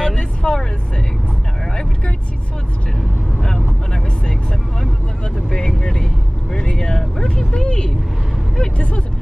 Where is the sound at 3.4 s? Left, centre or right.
Centre.